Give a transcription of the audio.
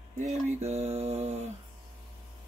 Here we go.